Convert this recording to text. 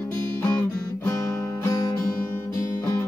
(no speech)